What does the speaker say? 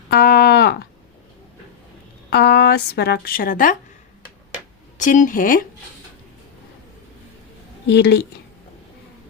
ಆ. ಆ ಸ್ವರಾಕ್ಷರದ ಚಿಹ್ನೆ ಇಲಿ.